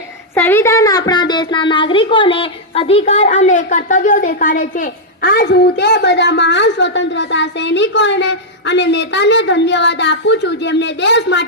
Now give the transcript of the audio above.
સંવિધાન આપણા દેશના નાગરિકોને અધિકાર અને કર્તવ્યો દેખાડે છે. આજ હું તે બધા મહાન સ્વતંત્રતા સૈનિકોને અને નેતાને ધન્યવાદ આપું છું, જેમણે દેશ માટે.